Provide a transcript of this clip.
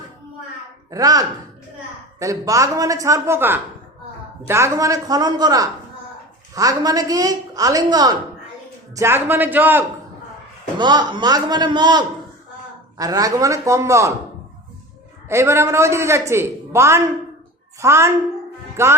রাগ। তাহলে বাঘ মানে ছারপোকা, ডাগ মানে খনন করা, হাগ মানে কি? আলিঙ্গন, জাগ মানে জগ, মাগ মানে মগ, আর রাগ মানে কম্বল। এইবার আমরা ওইদিকে যাচ্ছি। বান, ফান, গান।